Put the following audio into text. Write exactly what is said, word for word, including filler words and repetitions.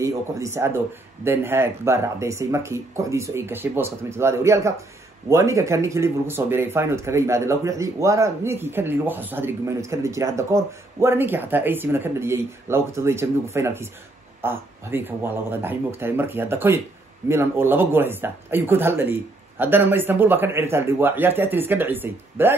Oo kooxdiisa Ado Den Haag baa raacdaysay markii kooxdiisu ay gashay booska toban toddobaad ee horyaalka. Waa ninka kan ninkii Liverpool kusoo biray, Feyenoord kaga yimaaday laba kun lixdii, waana ninkii ka dhaliyay lagu xasuusto hat-trick Man United ka dhali jiray hadda kahor, waana ninkii xataa A C Milan ka dhaliyay laba kun toddoba Champions League finalkiis. Ah, habeenka waa la wada dhaxay, moogtahay, markii hadda koy Milan oo laba gool haysta ayuu kood hal dhaliyay. Haddana ma Istanbul baa ka dhici rabtaa, waa ciyaartii Athens ka dhacisay.